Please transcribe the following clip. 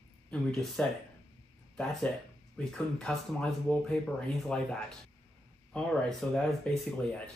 And we just set it. That's it. We couldn't customize the wallpaper or anything like that. Alright, so that is basically it.